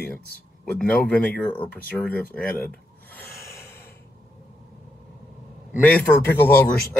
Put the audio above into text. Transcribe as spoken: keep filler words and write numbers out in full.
With no vinegar or preservatives added. Made for pickle lovers.